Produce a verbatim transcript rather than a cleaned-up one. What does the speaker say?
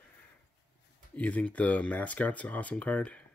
You think the mascot's an awesome card?